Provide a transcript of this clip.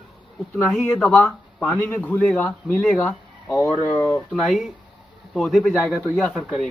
उतना ही ये दवा पानी में घुलेगा, मिलेगा और उतना ही पौधे पे जाएगा तो ये असर करेगा।